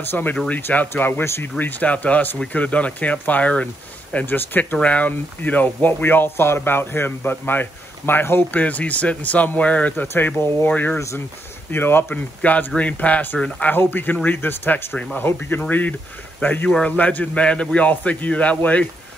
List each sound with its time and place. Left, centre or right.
0.1 s speech: left
1.6 s speech: left
8.5 s speech: left
12.4 s a man's voice: left